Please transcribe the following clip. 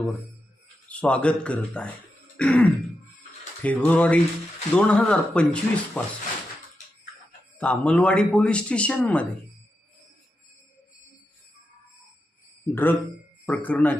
स्वागत करत आहे. फेब्रुवारी 2025पासून तामलवाडी पोलीस स्टेशनमध्ये ड्रग प्रकरणाची.